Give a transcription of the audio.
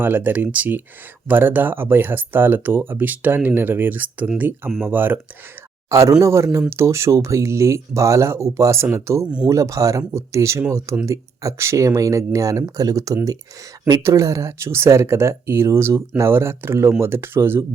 ధరించి వరద అభయహస్తాలతో అభిష్టాన్ని నెరవేరుస్తుంది అమ్మవారు. అరుణవర్ణంతో శోభయిల్లే బాల ఉపాసనతో మూలభారం ఉత్తేజమవుతుంది, అక్షయమైన జ్ఞానం కలుగుతుంది. మిత్రులారా, చూశారు కదా, ఈరోజు నవరాత్రుల్లో మొదటి రోజు.